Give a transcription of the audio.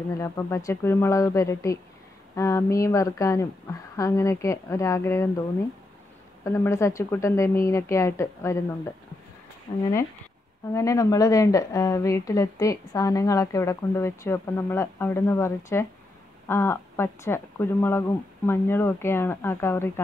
അപ്പം പച്ചക്കുരുമുളക് പുരട്ടി മീൻ വറുക്കാനും അങ്ങനെയൊക്കെ ഒരാഗ്രഹം തോന്നി. അപ്പം നമ്മുടെ സച്ചുക്കുട്ടൻ ദേ മീനൊക്കെ ആയിട്ട് വരുന്നുണ്ട്. അങ്ങനെ നമ്മൾ വേണ്ട വീട്ടിലെത്തി സാധനങ്ങളൊക്കെ ഇവിടെ കൊണ്ട് വെച്ചു. അപ്പം നമ്മൾ അവിടുന്ന് പറിച്ച് ആ പച്ച കുരുമുളകും മഞ്ഞളും ഒക്കെയാണ് ആ കവറിൽ.